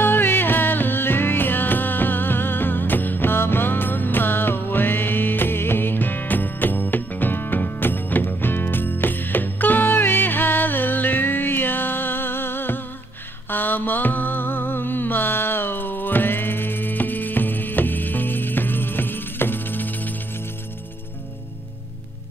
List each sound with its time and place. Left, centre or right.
0.0 s music: left
13.5 s mantra: left